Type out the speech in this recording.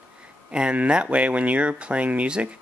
And that way, when you're playing music,